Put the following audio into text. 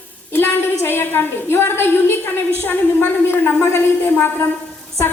ఇలాంటివి చేయకండి. You are the unique అనే విషయాన్ని మిమ్మల్ని మీరు నమ్మగలిగితే మాత్రం.